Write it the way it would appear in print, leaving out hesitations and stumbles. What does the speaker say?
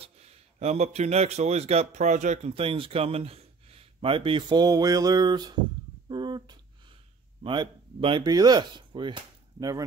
I'm up to next. Always got project and things coming. Might be four-wheelers. Might be this. We never.